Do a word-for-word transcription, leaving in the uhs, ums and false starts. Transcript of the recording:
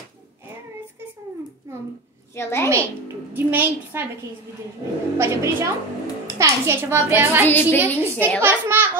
É, eu esqueci o nome. Geleia? De mento. De mento, sabe aqueles vidrinhos de mento? Pode abrir já? Tá, gente, eu vou abrir a Pode de latinha. Berinjela. Tem que parece uma.